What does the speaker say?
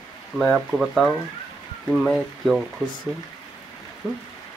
मैं आपको बताऊं कि मैं क्यों खुश हूँ।